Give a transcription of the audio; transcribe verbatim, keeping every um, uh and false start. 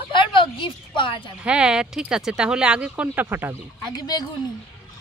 পারবো, গিফট পাওয়া যাবে। হ্যাঁ ঠিক আছে, তাহলে আগে কোনটা ফাটাবি? আগে বেগুনি।